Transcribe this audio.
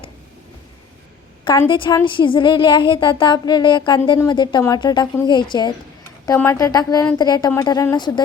कांदे छान शिजलेले आहेत. आता आपल्याला या कांद्यांमध्ये टमाटर टाकून घ्यायचे आहेत. टमाटर टाकल्यानंतर या टमाटरांना सुद्धा.